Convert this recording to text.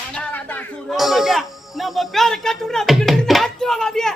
ஆமாங்க, நம்ம பேரை கேட்டு விட அப்படி கிடுகிடுன்னு ஆட்டுவாங்க அப்படியே.